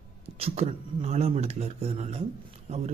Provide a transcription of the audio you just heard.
சுக்கிரன் 4ஆம் இடத்துல இருக்கிறதுனால அவர்